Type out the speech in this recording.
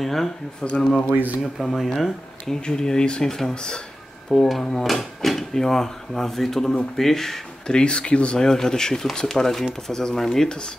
Eu fazendo meu arrozinho pra amanhã. Quem diria isso, hein, Felsa? Porra, mano. E ó, lavei todo o meu peixe. 3 quilos aí, ó, já deixei tudo separadinho pra fazer as marmitas.